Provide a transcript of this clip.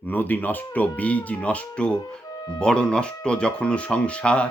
নদী নষ্ট, বীজ নষ্ট, বড় নষ্ট যখন সংসার।